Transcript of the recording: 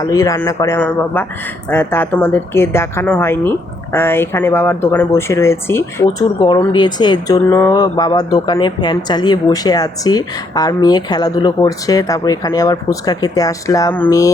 ভালোই রান্না করে আমার বাবা, তা তোমাদেরকে দেখানো হয়নি। এখানে বাবার দোকানে বসে রয়েছি। প্রচুর গরম দিয়েছে, এর জন্য বাবার দোকানে ফ্যান চালিয়ে বসে আছি। আর মেয়ে খেলাধুলো করছে। তারপর এখানে আবার ফুচকা খেতে আসলাম। মেয়ে।